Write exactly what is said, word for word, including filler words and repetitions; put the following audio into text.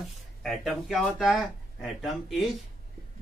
Atom क्या होता है? Atom is.